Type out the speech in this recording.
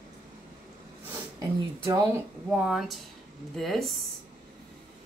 And you don't want this.